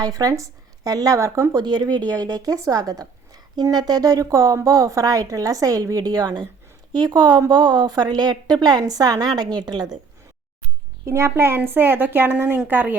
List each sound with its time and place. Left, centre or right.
0.0 s a woman's voice: right
1.6 s a woman's voice: right
11.0 s a woman's voice: right